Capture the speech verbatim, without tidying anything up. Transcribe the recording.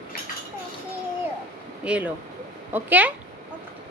Yellow. Okay.